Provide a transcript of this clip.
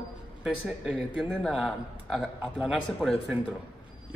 Tienden a aplanarse por el centro.